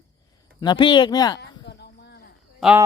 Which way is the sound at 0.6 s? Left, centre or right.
Centre.